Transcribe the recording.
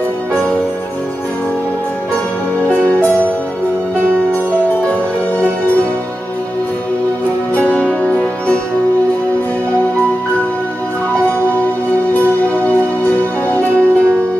(no speech)